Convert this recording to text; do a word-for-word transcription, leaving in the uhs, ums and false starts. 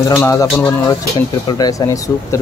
मित्रांनो, आज आपण बनवणार आहोत chicken triple rice आणि सूप. तर.